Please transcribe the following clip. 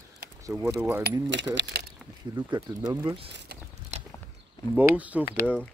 So what do I mean with that? If you look at the numbers, most of the